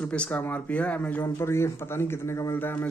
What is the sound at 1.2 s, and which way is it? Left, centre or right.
A man's voice, left.